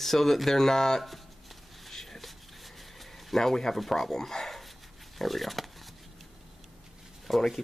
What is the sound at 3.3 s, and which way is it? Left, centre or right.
Speech, centre.